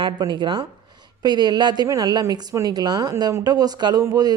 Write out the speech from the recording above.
Add பண்ணிக்கிறோம். இப்போ இது எல்லாத்தையுமே நல்லா மிக்ஸ் பண்ணிக்கலாம். இந்த முட்டைக்கோஸ் கழுவும் போது.